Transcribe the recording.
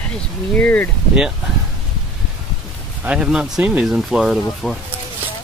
That is weird. Yeah. I have not seen these in Florida before.